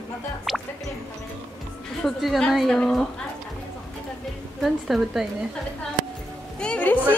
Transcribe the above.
またソフトクリーム食べに。そっちじゃないよ。ランチ食べたいね。え、嬉しい。